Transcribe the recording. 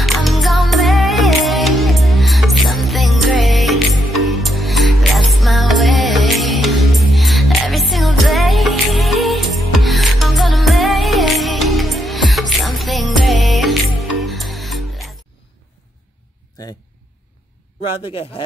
I'm gonna make something great. That's my way. Every single day, I'm gonna make something great. Hey. Rather get